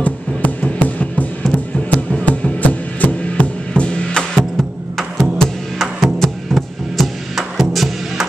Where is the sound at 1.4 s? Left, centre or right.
Centre.